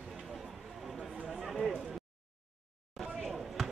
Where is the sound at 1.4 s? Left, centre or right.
Centre.